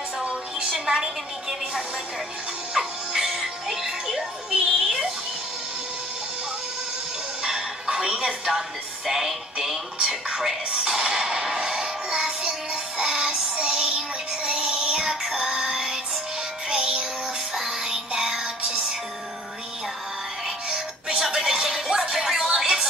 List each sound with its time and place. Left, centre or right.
0.7 s a woman's voice: right
2.7 s music: right
3.6 s music: centre
7.4 s music: right
8.5 s music: centre
16.6 s music: right
17.6 s music: right
18.4 s music: right
20.6 s music: right
21.2 s music: centre
22.5 s a sound: right